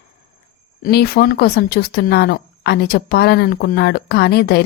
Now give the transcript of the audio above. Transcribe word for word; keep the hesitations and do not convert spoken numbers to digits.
నీ ఫోన్ కోసం చూస్తున్నాను అని చెప్పాలని అనుకున్నాడు. కానీ ధైర్యం.